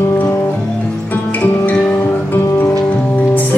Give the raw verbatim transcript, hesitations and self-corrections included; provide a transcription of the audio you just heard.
(no speech)